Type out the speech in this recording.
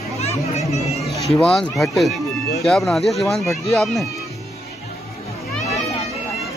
शिवांश भट्ट, क्या बना दिया शिवांश भट्ट जी आपने?